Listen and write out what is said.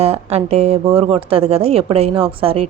అంటే బోర్ కొడుతుంది కదా, ఎప్పుడైనా ఒకసారి.